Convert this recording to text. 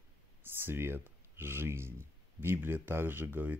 свет жизни. Библия также говорит.